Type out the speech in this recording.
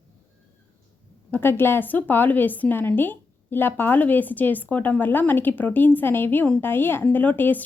ఒక గ్లాసు పాలు వేస్తున్నానండి. ఇలా పాలు వేసి చేసుకోవటం వల్ల మనకి ప్రోటీన్స్ అనేవి ఉంటాయి, అందులో టేస్ట్.